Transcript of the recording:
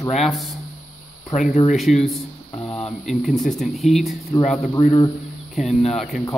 Drafts, predator issues, inconsistent heat throughout the brooder can